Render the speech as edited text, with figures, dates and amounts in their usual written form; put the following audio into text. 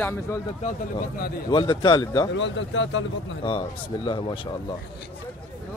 يا عم الوالدة الثالثة اللي بطنها دي. الوالدة الثالث ده؟ الوالدة الثالثة اللي بطنها دي. بسم الله ما شاء الله.